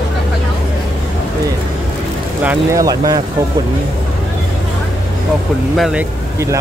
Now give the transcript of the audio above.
นี่ ร้านนี้อร่อยมากโคขุนแม่เล็กกินแล้ว